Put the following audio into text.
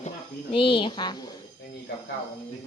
นี่ค่ะ ไม่มีกับข้าววันนี้